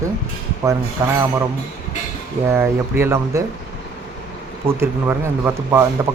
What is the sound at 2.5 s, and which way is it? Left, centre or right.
Speech, centre.